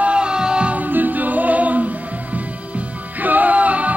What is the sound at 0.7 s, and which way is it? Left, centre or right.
Music, right.